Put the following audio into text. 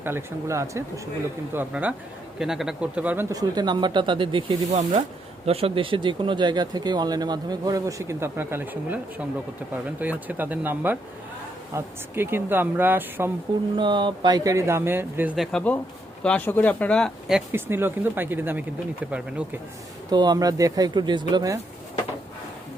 কালেকশনগুলো আছে, তো সেগুলো কিন্তু আপনারা কেনাকাটা করতে পারবেন। তো শুরুতে নাম্বারটা তাদের দেখিয়ে দিব আমরা। দর্শক, দেশের যে কোনো জায়গা থেকে অনলাইনের মাধ্যমে ঘরে বসে কিন্তু আপনারা কালেকশনগুলো সংগ্রহ করতে পারবেন। তো এই হচ্ছে তাদের নাম্বার। আজকে কিন্তু আমরা সম্পূর্ণ পাইকারি দামে ড্রেস দেখাবো। তো আশা করি আপনারা এক পিস নিলেও কিন্তু পাইকারি দামে কিন্তু নিতে পারবেন। ওকে, তো আমরা দেখাই একটু ড্রেসগুলো ভাইয়া।